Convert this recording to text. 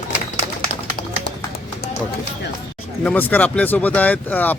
Okay, नमस्कार. आपल्यासोबत आहेत.